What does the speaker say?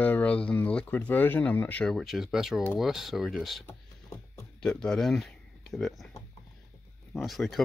Rather than the liquid version. I'm not sure which is better or worse, so we just dip that in, get it nicely covered.